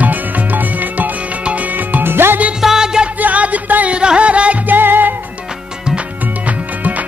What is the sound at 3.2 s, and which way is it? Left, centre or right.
Music, right.